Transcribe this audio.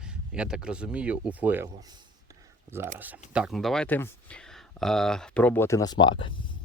Я так розумію, у Фуего. Зараз. Так, ну давайте пробувати на смак.